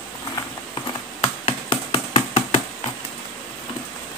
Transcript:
(no speech)